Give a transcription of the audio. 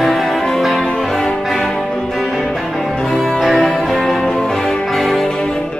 (no speech)